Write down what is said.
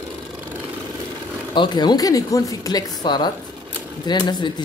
Okay، ممكن يكون في clicks صارت اثنين نفس الاتجاه.